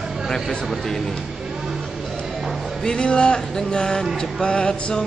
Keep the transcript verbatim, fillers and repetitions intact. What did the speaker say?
Refnya seperti ini. Pilihlah dengan cepat.